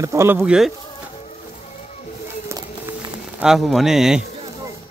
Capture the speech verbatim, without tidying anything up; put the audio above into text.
तल पुग्यो है। आफू भने यहीँ।